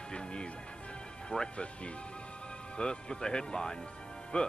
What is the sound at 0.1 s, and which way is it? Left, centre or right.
Music, left.